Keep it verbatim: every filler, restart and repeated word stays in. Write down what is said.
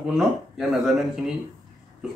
সম্পূৰ্ণ ইয়াৰ মেজাৰমেণ্টখিনি।